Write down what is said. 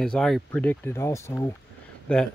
As I predicted also, that